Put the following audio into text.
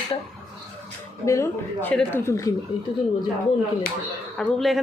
Balloon, সেটা তুতুল কিনে, তুতুল বলছি, বোন কিনেছে। আর বুবলা এখানে।